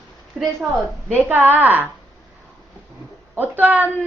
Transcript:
그래서 내가 어떠한